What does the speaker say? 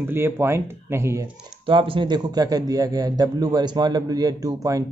Simply ये point नहीं है। तो आप इसमें देखो क्या क्या दिया गया है, W small W दिया 2.